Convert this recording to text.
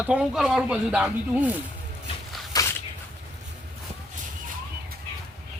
થોડું કરવાનું પછી દાળ બીજું હું.